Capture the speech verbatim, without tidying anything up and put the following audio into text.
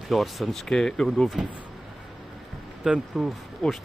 De Horsens, que é onde eu vivo. Portanto, hoje